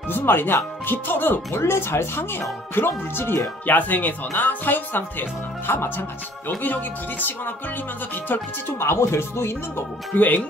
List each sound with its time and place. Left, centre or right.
0.1 s speech: left
8.7 s speech: left
10.1 s speech: left